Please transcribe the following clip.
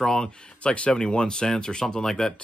It's like 71 cents or something like that.